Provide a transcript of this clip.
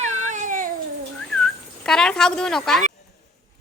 कराड खाऊक देऊ नका.